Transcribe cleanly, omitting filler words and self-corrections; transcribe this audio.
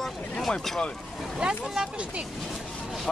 Nu mai probabil. Lasă-l la câștig.